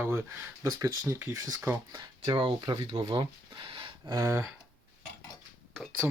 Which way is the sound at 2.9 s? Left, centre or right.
Right.